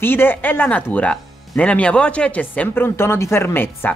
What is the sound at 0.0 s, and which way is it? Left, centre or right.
Speech, left.